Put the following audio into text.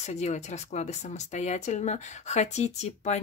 Делать расклады самостоятельно, хотите понять,